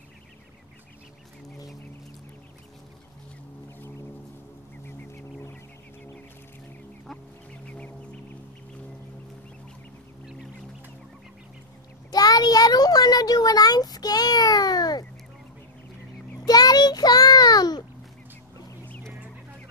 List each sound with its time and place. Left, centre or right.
7.6 s music: centre
12.1 s a sound: left
16.4 s child singing: left